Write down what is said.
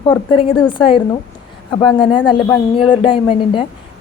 പുറത്തിറങ്ങിയ ദിവസമായിരുന്നു. അപ്പോൾ അങ്ങനെ നല്ല ഭംഗിയുള്ളൊരു ഡയമണ്ടിന്റെ.